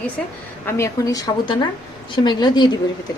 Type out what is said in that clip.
গেছে। আমি এখন এই সাবুদানার সেমাইগুলো দিয়ে দিব এর ভিতরে।